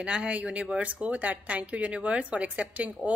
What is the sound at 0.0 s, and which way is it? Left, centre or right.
Speech, right.